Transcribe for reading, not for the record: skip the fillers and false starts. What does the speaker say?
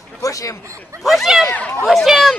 Push him! Push him! Push him!